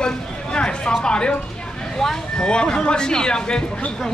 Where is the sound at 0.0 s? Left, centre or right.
Left.